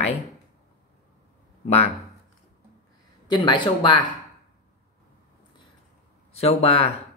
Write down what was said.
Bằng trên bãi số 3. Số 3.